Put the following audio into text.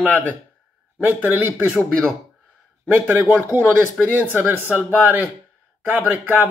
Mettere Lippi subito, mettere qualcuno di esperienza per salvare capre e cavolo.